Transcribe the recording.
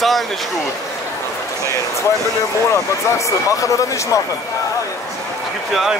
Zahlen nicht gut. 2 Mille im Monat, was sagst du? Machen oder nicht machen? Ich gebe dir ein.